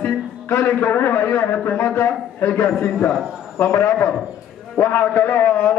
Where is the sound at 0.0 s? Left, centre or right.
Left.